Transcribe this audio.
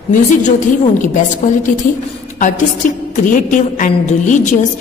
Music जो थी वो उनकी बेस्ट क्वालिटी थी। Artistic, creative and religious.